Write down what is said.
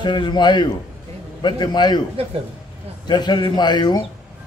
4 Μαΐου, 5 Μαΐου. 4 Μαΐου.